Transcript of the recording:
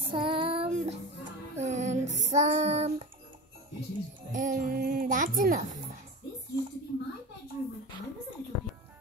Some and some, and that's enough. This used to be my bedroom when I was a little.